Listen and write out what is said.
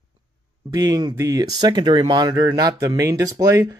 being the secondary monitor, not the main display.